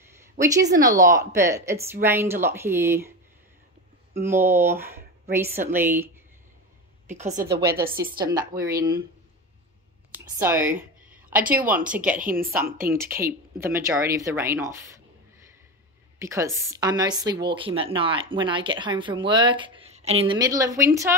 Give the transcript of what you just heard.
Which isn't a lot, but it's rained a lot here more recently because of the weather system that we're in. So I do want to get him something to keep the majority of the rain off, because I mostly walk him at night when I get home from work and in the middle of winter.